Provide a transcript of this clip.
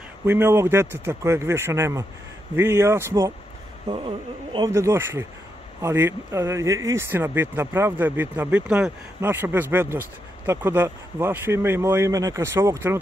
U ime ovog deteta kojeg više nema, vi i ja smo ovde došli, ali je istina bitna, pravda je bitna, bitna je naša bezbednost. Tako da vaše ime i moje ime neka se ovog trenutka